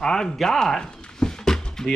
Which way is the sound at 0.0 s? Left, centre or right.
Centre.